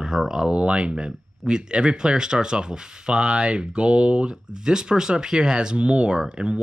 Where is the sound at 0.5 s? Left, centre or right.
Right.